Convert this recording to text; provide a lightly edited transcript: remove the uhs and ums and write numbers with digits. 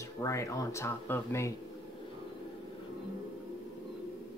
Right on top of me.